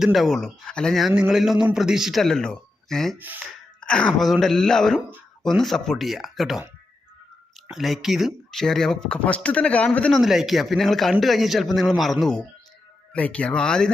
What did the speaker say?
ഇതുണ്ടാവുള്ളൂ. അല്ല, ഞാൻ നിങ്ങളിലൊന്നും പ്രതീക്ഷിച്ചിട്ടല്ലല്ലോ. അപ്പോൾ അതുകൊണ്ട് എല്ലാവരും ഒന്ന് സപ്പോർട്ട് ചെയ്യുക കേട്ടോ. ലൈക്ക് ചെയ്ത് ഷെയർ ചെയ്യുക. അപ്പോൾ ഫസ്റ്റ് തന്നെ കാണുമ്പോൾ തന്നെ ഒന്ന് ലൈക്ക് ചെയ്യുക. പിന്നെ നിങ്ങൾ കണ്ടു കഴിഞ്ഞാൽ ചിലപ്പോൾ നിങ്ങൾ മറന്നു പോകും ലൈക്ക് ചെയ്യുക. അപ്പോൾ ആദ്യം.